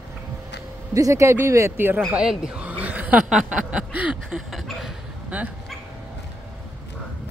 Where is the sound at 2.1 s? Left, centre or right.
Centre.